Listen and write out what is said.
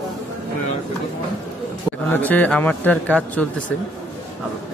এখন হচ্ছে আমারটার কাজ চলতেছে।